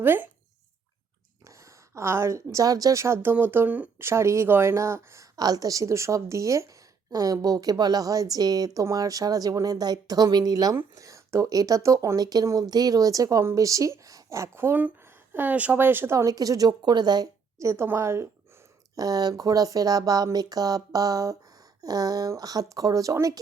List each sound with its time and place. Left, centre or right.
0.0 s speech: right
2.0 s a woman's voice: right
4.0 s a woman's voice: right
5.4 s a woman's voice: right
16.1 s speech: right
17.6 s a woman's voice: right
18.9 s a woman's voice: right